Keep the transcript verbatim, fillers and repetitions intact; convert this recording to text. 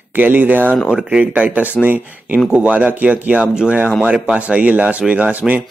कैली रेहान और Craig Titus ने इनको वादा किया कि आप जो है हमारे पास आइए लास वेगास में।